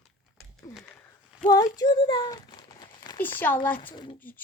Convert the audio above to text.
Vay canına. İnşallah turuncu.